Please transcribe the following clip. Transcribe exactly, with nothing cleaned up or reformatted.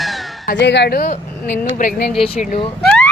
అజయ్ గాడు నిన్ను ప్రెగ్నెంట్ చేసిండు.